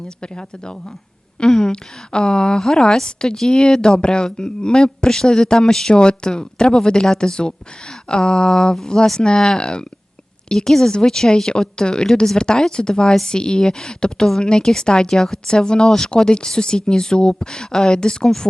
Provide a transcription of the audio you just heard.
Зберігати довго. Угу. Гаразд, тоді добре. Ми прийшли до теми, що от треба видаляти зуб. Власне, які зазвичай от люди звертаються до вас, і тобто на яких стадіях це воно шкодить сусідній зуб, дискомфорт?